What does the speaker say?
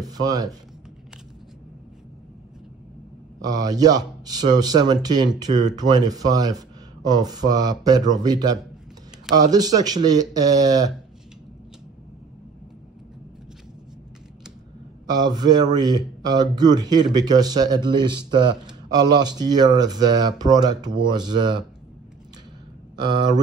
5. Yeah, so 17 to 25 of Pedro Vite. This is actually a very good hit because at least last year the product was